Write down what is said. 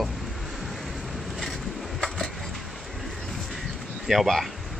要吧。